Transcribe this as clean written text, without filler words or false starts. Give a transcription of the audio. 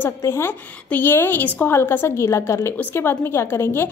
सकते हैं। तो ये इसको हल्का सा गीला कर ले। उसके बाद में क्या करेंगे,